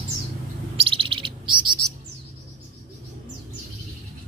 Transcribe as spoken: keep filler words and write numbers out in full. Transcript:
(no speech)